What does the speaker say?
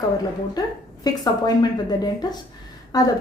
கவரில் போட்டு fix appointment with the dentist. அதை.